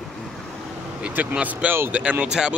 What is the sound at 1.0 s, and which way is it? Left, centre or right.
Speech, right.